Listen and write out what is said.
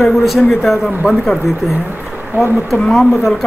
Regulation के तहत हम बंद कर देते हैं और तमाम मुतल्लिका।